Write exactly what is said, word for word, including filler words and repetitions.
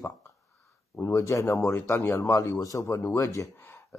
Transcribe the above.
وين واجهنا موريتانيا، المالي، وسوف نواجه.